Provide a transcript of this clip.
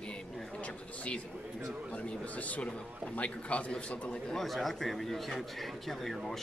Game in terms of the season. But I mean, was this sort of a microcosm of something like that? Well, exactly. I mean, you can't let your emotions.